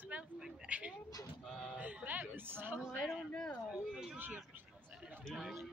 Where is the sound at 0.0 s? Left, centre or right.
Right.